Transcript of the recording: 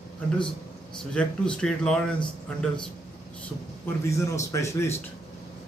Under subject to state law and under supervision of specialist.